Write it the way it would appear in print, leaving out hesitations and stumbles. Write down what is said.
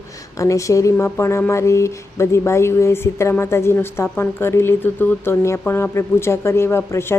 અને શેરીમાં પણ અમારી બધી બાયુએ શીતળા માતાજીનું સ્થાપન કરી લીધું હતું, તો ત્યાં પણ આપણે પૂજા કરી એવા પ્રસાદ.